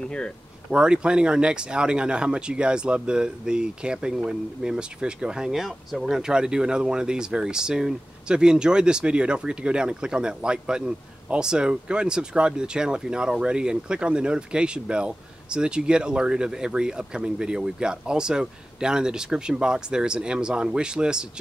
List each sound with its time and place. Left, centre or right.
0.7 s speech: centre